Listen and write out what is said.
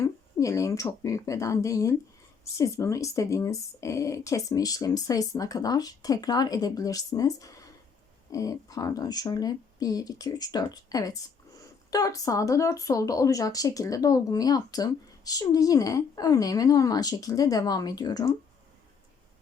Yeleğim çok büyük beden değil. Siz bunu istediğiniz kesme işlemi sayısına kadar tekrar edebilirsiniz. Pardon, şöyle 1, 2, 3, 4. Evet. 4 sağda 4 solda olacak şekilde dolgumu yaptım. Şimdi yine örneğime normal şekilde devam ediyorum.